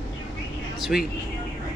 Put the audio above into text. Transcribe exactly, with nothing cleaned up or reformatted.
Sweet.